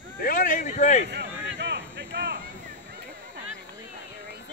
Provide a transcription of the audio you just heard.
Stay on it, Haley Grace.